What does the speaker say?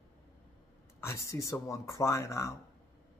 I see someone crying out.